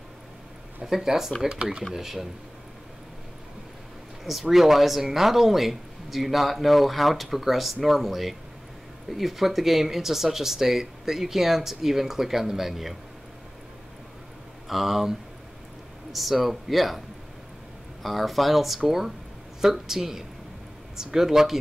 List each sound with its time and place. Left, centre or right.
0.8 s speech: centre
2.0 s speech: centre
4.2 s speech: centre
14.7 s speech: centre
18.0 s speech: centre